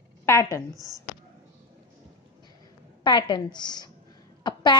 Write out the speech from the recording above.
Patterns. Patterns. A